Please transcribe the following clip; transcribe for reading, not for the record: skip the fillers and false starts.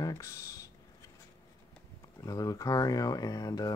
X, another Lucario, and